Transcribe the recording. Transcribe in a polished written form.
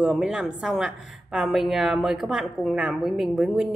Vừa mới làm xong ạ. Và mình mời các bạn cùng làm với mình với nguyên.